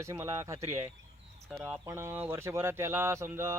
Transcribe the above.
अशी मला खात्री आहे. तर आपण वर्षभरात त्याला समजा.